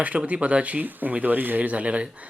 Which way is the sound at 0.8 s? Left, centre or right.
Right.